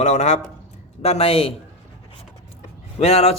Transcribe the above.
เรานะครับ ด้านใน เวลาเรา